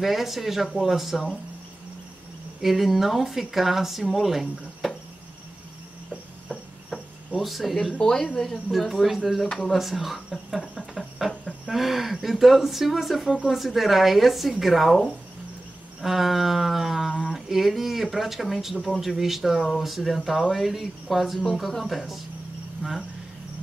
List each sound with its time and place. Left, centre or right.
0.0 s speech: centre
2.6 s speech: centre
7.3 s speech: centre
8.0 s speech: centre
8.7 s speech: centre
16.0 s speech: centre
22.8 s speech: right